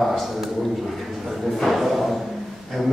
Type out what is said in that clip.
Voi usa prendete la parola, è un